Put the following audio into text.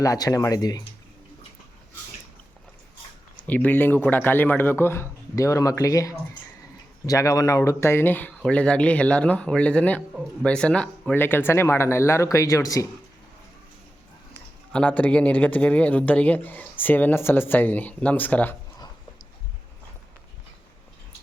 ಆಚರಣೆ ಮಾಡಿದ್ದೀವಿ. ಈ ಬಿಲ್ಡಿಂಗು ಕೂಡ ಖಾಲಿ ಮಾಡಬೇಕು. ದೇವರ ಮಕ್ಕಳಿಗೆ ಜಾಗವನ್ನು ಹುಡುಕ್ತಾ ಇದ್ದೀನಿ. ಒಳ್ಳೆಯದಾಗಲಿ, ಎಲ್ಲರನ್ನೂ ಒಳ್ಳೆಯದನ್ನೇ ಬಯಸೋಣ, ಒಳ್ಳೆ ಕೆಲಸನೇ ಮಾಡೋಣ. ಎಲ್ಲರೂ ಕೈ ಜೋಡಿಸಿ ಅನಾಥರಿಗೆ, ನಿರ್ಗತಿಕರಿಗೆ, ವೃದ್ಧರಿಗೆ ಸೇವೆಯನ್ನು ಸಲ್ಲಿಸ್ತಾ ಇದ್ದೀನಿ. ನಮಸ್ಕಾರ.